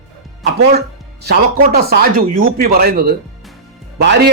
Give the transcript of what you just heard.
അപ്പോൾ ശവക്കോട്ട സാജു UP പറയുന്നത് ഭാര്യ.